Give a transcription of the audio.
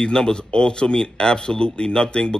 These numbers also mean absolutely nothing.